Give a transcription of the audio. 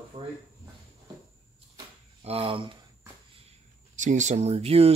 Freight. Seen some reviews.